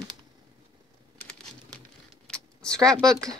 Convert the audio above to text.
Scrapbook.